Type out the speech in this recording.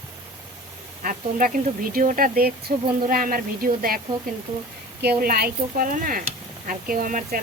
আর তোমরা কিন্তু ভিডিওটা দেখছো বন্ধুরা, আমার ভিডিও দেখো, কিন্তু কেউ লাইকও করো না, আর কেউ আমার চ্যানেল।